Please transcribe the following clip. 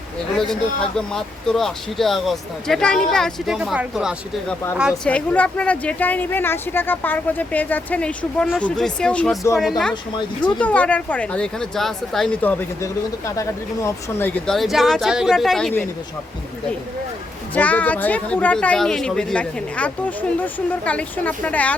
এগুলো কিন্তু থাকবে মাত্র 80 টাকা গজ থাকবে। যেটাই নিবে 80 টাকা পার গজ। মাত্র 80 টাকা পার গজ। আচ্ছা, এগুলো আপনারা যেটাই নেবেন 80 টাকা পার গজে পেয়ে যাচ্ছেন। এই সুবর্ণ শুধু সুযোগ কেউ মিস করেন স্ক্রিনশট দেওয়ার মতো না, আমরা সময় দিচ্ছি কিন্তু। দ্রুত অর্ডার করেন। আর এখানে যা আছে তাই নিতে হবে কিন্তু, এগুলো কিন্তু কাটাকাটির কোনো অপশন নাই কিন্তু। আর এই ভিডিওতে যা আছে পুরাটাই যা এগুলো তাই নিয়ে নেবেন। নিবে সব কিন্তু দেখেন। বলবে যে ভাই যা আছে পুরাটাই এখানে ভিডিও যা আছে সবই নিয়ে নেবেন। দেখেন দিয়ে দেন। এত সুন্দর সুন্দর কালেকশন আপনারা।